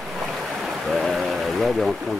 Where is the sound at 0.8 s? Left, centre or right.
Centre.